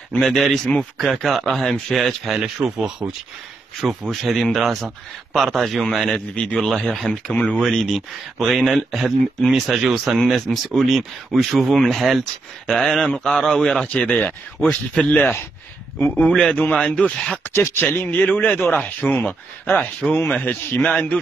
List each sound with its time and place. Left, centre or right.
0.2 s speech: centre
3.8 s speech: centre
6.3 s speech: centre
10.1 s speech: centre; by 15.4 s left
16.1 s speech: centre
17.4 s speech: left